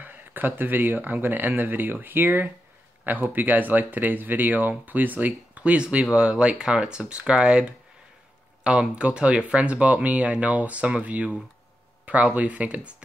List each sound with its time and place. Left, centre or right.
0.0 s speech: right
12.4 s speech: centre